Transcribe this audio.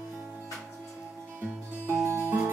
(no speech)